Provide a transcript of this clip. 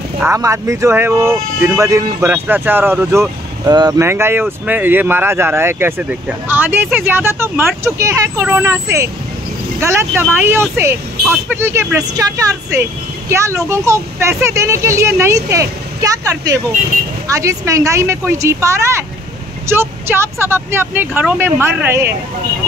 आम आदमी जो है वो दिन ब दिन भ्रष्टाचार और जो महंगाई है उसमें ये मारा जा रहा है, कैसे देखते हैं? आधे से ज्यादा तो मर चुके हैं कोरोना से, गलत दवाइयों से, हॉस्पिटल के भ्रष्टाचार से। क्या लोगों को पैसे देने के लिए नहीं थे? क्या करते वो? आज इस महंगाई में कोई जी पा रहा है? चुपचाप सब अपने अपने घरों में मर रहे हैं।